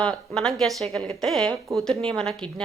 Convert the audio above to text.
మనం గెస్ చేయగలిగితే కూతుర్ని మన కిడ్నాప్.